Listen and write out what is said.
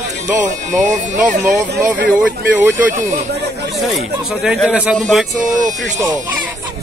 999986881. É isso aí. O pessoal tem interessado no boi. Sou Cristóvão.